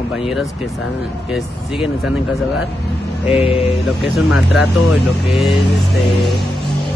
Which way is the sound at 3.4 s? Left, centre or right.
Left.